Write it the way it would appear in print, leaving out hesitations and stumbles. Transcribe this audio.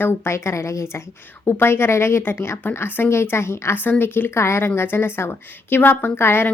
उपाय करायला घ्यायचा आहे. उपाय करायला घेताना आपण आसन घ्यायचं आहे. आसन देखील काळ्या रंगाचं नसावं किंवा आपण काळ्या